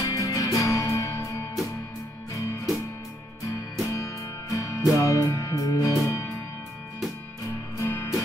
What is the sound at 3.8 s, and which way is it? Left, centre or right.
Music, left.